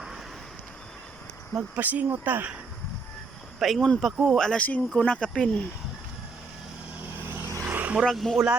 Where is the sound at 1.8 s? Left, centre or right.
Right.